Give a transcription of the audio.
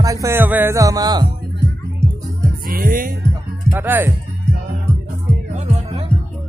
Anh phê về giờ mà. Gì? Thật đây.